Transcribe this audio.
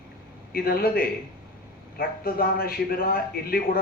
ಇದಲ್ಲದೆ ರಕ್ತದಾನ ಶಿಬಿರ ಇಲ್ಲಿ ಕೂಡ.